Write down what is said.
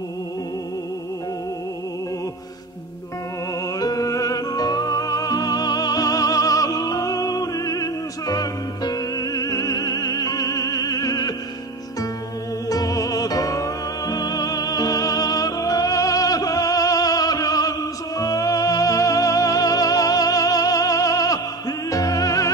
나의 남은 인생길 주와 걸어가면서.